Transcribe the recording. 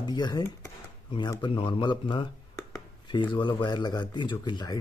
दिया है। हम यहाँ पर नॉर्मल अपना फेज वाला वायर लगाते हैं जो कि लाइट।